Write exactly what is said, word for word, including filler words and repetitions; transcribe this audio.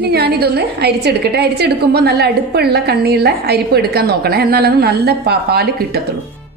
ഇനി ഞാനിതൊന്ന് അരിച്ചെടുക്കട്ടെ. അരിച്ചെടുക്കുമ്പോൾ നല്ല അടുപ്പുള്ള കണ്ണിയുള്ള അരിപ്പ് എടുക്കാൻ നോക്കണേ, എന്നാലത് നല്ല പാല് കിട്ടത്തുള്ളൂ.